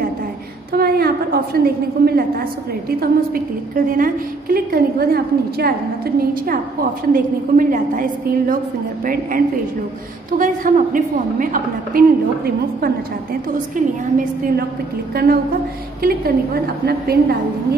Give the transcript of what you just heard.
जाता है। तो हमारे यहाँ पर ऑप्शन देखने को मिल जाता है सिक्योरिटी, तो हमें उस पर क्लिक कर देना है। क्लिक करने के बाद यहाँ पर नीचे आ जाना, तो नीचे आपको ऑप्शन देखने को मिल जाता है screen lock, fingerprint and face lock. तो गाइस हम अपने फ़ोन में अपना pin lock remove करना चाहते हैं, तो उसके लिए हमें स्क्रीन लॉक पर क्लिक करना होगा। क्लिक करने के बाद अपना पिन डाल देंगे।